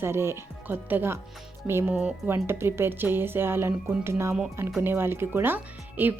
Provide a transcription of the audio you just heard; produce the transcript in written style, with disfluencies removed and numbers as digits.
సరే కొత్తగా మేము వంట ప్రిపేర్ చేసేయాలనుకుంటున్నాము అనుకునే వాళ్ళకి కూడా ఈ